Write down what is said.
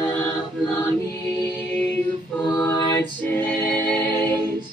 Longing for change.